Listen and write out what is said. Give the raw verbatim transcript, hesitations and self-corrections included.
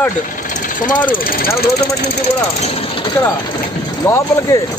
సుమారు నెల రోజుల మట్టి నుంచి కూడా ఇక్కడ లోపలికి.